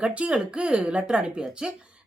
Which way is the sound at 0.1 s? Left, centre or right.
Right.